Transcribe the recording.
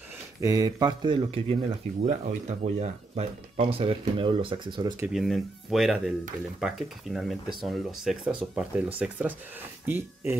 Parte de lo que viene la figura, ahorita vamos a ver primero los accesorios que vienen fuera del empaque, que finalmente son los extras o parte de los extras. Y